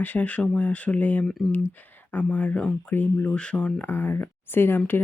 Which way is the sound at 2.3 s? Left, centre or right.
Centre.